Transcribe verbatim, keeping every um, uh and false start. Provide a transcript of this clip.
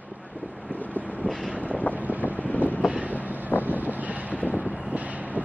(no speech)